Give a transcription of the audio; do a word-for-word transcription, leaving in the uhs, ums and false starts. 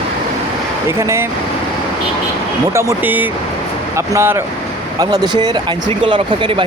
এখানে মোটামুটি আপনার বাংলাদেশের আইনশৃঙ্খলা রক্ষাকারী বাহিনী।